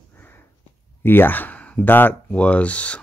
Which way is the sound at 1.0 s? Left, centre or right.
Left.